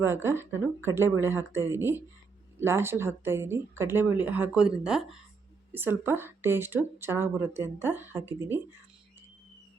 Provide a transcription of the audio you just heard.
ಇವಾಗ ನಾನು ಕಡಲೆಬೇಳೆ ಹಾಕ್ತಾಯಿದ್ದೀನಿ, ಲಾಸ್ಟಲ್ಲಿ ಹಾಕ್ತಾಯಿದ್ದೀನಿ. ಕಡಲೆಬೇಳೆ ಹಾಕೋದ್ರಿಂದ ಸ್ವಲ್ಪ ಟೇಸ್ಟು ಚೆನ್ನಾಗಿ ಬರುತ್ತೆ ಅಂತ ಹಾಕಿದ್ದೀನಿ.